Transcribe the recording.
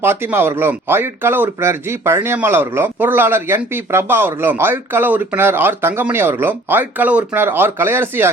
பாத்திமா அவர்களும், ஆயுட்கால உறுப்பினர் ஜி பழனியம்மாள் அவர்களும், பொருளாளர் NP Prabha அவர்களும், ஆயுட்கால உறுப்பினர் ஆர் தங்கமணி அவர்களும், ஆயுட்கால உறுப்பினர் ஆர் கலையரசி.